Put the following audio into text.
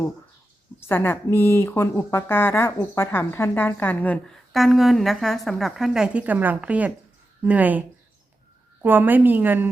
สนับมีคนอุปการะอุปถัมภ์ท่านด้านการเงิน การเงินนะคะสำหรับท่านใดที่กำลังเครียดเหนื่อย กลัวไม่มีเงิน